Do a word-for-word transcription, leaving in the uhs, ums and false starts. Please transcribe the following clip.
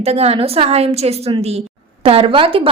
ఎంతగానో సహాయం చేస్తుంది. తర్వాతి.